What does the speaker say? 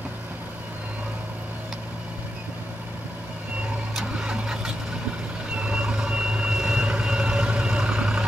(no speech)